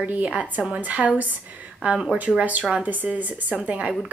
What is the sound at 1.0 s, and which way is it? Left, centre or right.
Speech, right.